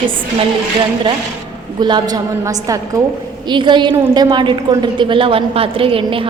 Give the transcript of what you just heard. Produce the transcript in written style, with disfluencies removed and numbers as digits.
Smell ಇದ್ರಂದ್ರೆ gulab jamun ಮಸ್ತ್ ಆಕ್ಕವು. ಈಗ ಏನು ಉಂಡೆ ಮಾಡಿ ಇಟ್ಕೊಂಡಿರ್ತೀವಲ್ಲ, ಒಂದು ಪಾತ್ರೆಗೆ ಎಣ್ಣೆ.